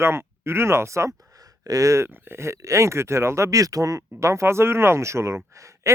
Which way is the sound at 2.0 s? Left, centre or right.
Right.